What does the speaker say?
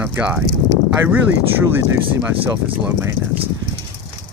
Of guy. I really, truly do see myself as low maintenance.